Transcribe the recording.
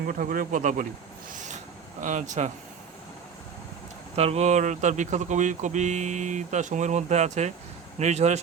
ঠাকুরের পদাবলী। আচ্ছা, তারপর তার বিখ্যাত কবিতা সমূহের মধ্যে আছে নির্ঝরের।